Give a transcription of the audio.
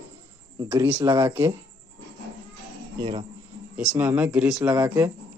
Greece लगा के, ये रहा, इसमें हमें ग्रीस लगा के।